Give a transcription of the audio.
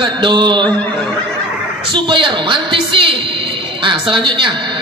Keddo. Supaya romantis sih. Nah, selanjutnya.